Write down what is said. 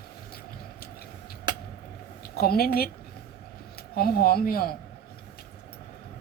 ขมนิดๆ หอมๆพี่น้อง